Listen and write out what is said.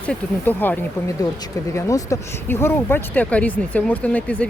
Тут, ну, то гарні помідорчики 90. І горох, бачите, яка різниця. Ви можете знайти за